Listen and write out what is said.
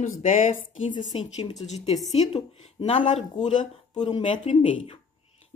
10, 15 centímetros de tecido na largura por 1,5 metro.